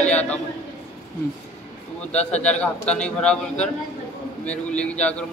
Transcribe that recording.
लिया था मैं। तो वो 10,000 का हफ्ता नहीं भरा बोलकर मेरे को लेके जाकर।